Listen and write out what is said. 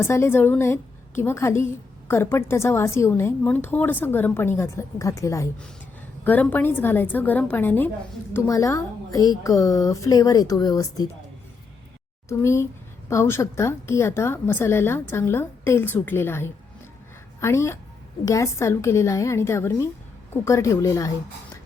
मसाले जळू नयेत किंवा खाली करपट त्याचा वास येऊ नये म्हणून थोडंसं गरम पाणी घातलेलं आहे. गरम पाणीच घालायचं. गरम पाण्याने तुम्हाला एक फ्लेवर येतो व्यवस्थित. तुम्ही पाहू शकता की आता मसाल्याला चांगलं तेल सुटलेलं आहे आणि गॅस चालू केलेला आहे आणि त्यावर मी कुकर ठेवलेला आहे.